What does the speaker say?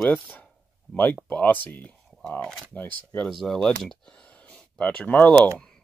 With Mike Bossy. Wow, nice. I got his legend. Patrick Marleau.